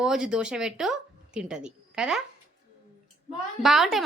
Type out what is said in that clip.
రోజు దోశ పెట్టు తింటది కదా, బాగుంటాయి.